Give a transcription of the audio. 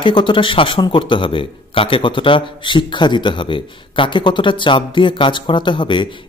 কাকে কতটা শাসন করতে হবে, কাকে কতটা শিক্ষা দিতে হবে, কাকে কতটা চাপ দিয়ে কাজ করাতে হবে,